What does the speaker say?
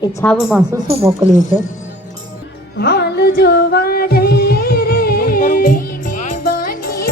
એ છાબમાં શું શું મોકલ્યું છે? હાલ જોવા જઈએ રે.